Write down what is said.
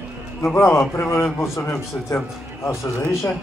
Nu, bravo, în primul rând mulțumim că suntem astăzi aici.